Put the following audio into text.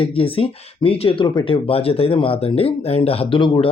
Check చేసి మీ చేతిలో పెట్టే బాధ్యత అయితే మాదండి. అండ్ హద్దులు కూడా.